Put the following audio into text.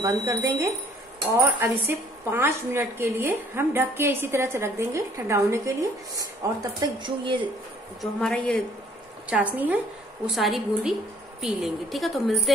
बंद कर देंगे और अब इसे 5 मिनट के लिए हम ढक के इसी तरह से रख देंगे ठंडा होने के लिए। और तब तक जो हमारा ये चाशनी है वो सारी बूंदी पी लेंगे, ठीक है। तो मिलते।